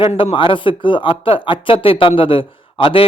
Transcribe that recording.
இரண்டும் அரசுக்கு அச்சத்தை தந்தது. அதே.